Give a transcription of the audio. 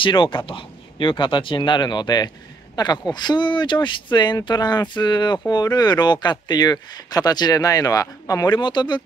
廊下という形になるので、なんかこう、風除室、エントランスホール、廊下っていう形でないのは、まあ、森本物